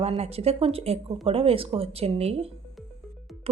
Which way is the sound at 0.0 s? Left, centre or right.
Right.